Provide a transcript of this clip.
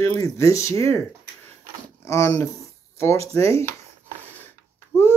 Really this year on the fourth day. Woo!